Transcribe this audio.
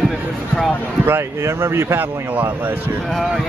Was the problem. Right, I remember you paddling a lot last year. Oh,